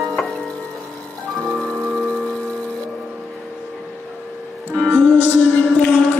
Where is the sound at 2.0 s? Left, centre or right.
Centre.